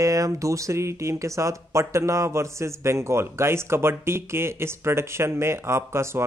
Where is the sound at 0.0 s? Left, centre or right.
Right.